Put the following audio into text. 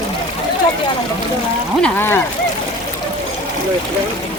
అవునా?